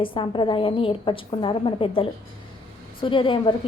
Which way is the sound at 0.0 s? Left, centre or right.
Left.